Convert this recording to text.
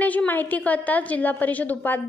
माहिती कळताच जिल्हा परिषद उपाध्यक्ष.